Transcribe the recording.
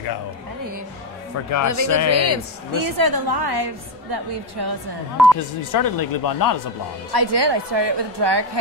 Go. Eddie. For God's Living the dream. These are the lives that we've chosen. Because you started Legally Blonde not as a blonde. I did. I started with dark